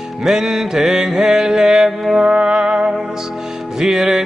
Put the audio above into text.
Mentem elevas.